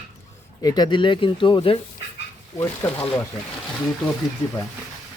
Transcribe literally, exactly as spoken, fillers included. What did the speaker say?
এটা দিলে কিন্তু ওদের ওয়েটটা ভালো আসে, দ্রুত বৃদ্ধি পায়।